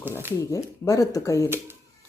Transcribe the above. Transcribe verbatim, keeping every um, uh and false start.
ಹೀಗೆ ಬರುತ್ತೆ ಕೈಯಲ್ಲಿ.